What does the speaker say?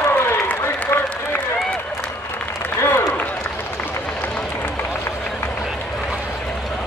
3:13 2.